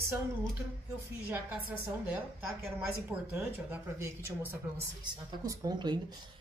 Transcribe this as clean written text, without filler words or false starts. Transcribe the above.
No útero, eu fiz já a castração dela, tá? Que era o mais importante, ó, dá pra ver aqui, deixa eu mostrar pra vocês. Ela tá com os pontos ainda.